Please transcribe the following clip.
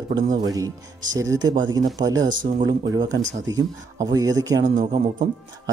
ഏർപ്പെടുന്നത് വഴി ശരീരത്തെ ബാധിക്കുന്ന പല അസുഖങ്ങളും ഒഴിവാക്കാൻ സാധിക്കും. അവ ഏതൊക്കെയാണെന്ന് നോക്കാം. ഒപ്പം.